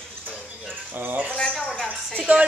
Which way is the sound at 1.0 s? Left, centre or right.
Right.